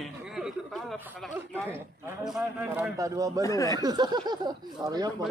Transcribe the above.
Tarantado a balo, ah. Ariya.